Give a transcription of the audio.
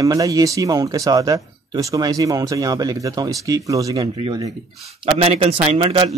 है, ये इसी अमाउंट के साथ है, तो इसको मैं इसी अमाउंट से यहाँ पे लिख देता हूँ, इसकी क्लोजिंग एंट्री हो जाएगी। अब मैंने कंसाइनमेंट का